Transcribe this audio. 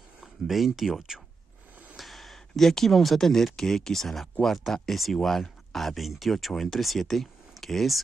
28. De aquí vamos a tener que x a la cuarta es igual a 28 entre 7, que es